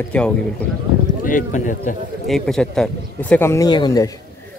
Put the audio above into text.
क्या होगी? बिल्कुल 1.75। 1.75, इससे कम नहीं है गुंजाइश?